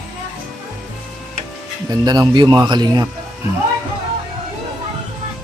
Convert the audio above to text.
Ganda ng view, mga kalingap.